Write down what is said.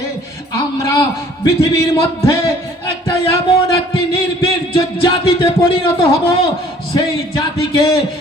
আমরা পৃথিবীর মধ্যে একটা এমন একটি নির্বীর্য জাতিতে পরিণত হব, সেই জাতিকে।